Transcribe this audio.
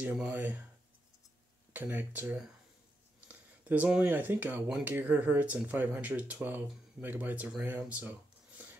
HDMI connector. There's only, I think, 1 gigahertz and 512 megabytes of RAM, so.